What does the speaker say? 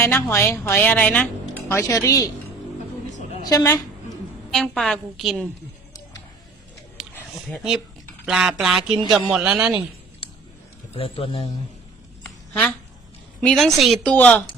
นะหอยอะไรนะ หอยเชอรี่ ใช่ไหมแกงปลากูกิน นี่ปลากินเกือบหมดแล้วนะนี่ เก็บเลยตัวหนึ่ง ฮะ มีตั้งสี่ตัว